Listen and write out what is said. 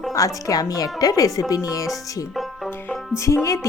আজকে আমি একটা রেসিপি নিয়ে এসেছি, ঝিঙে।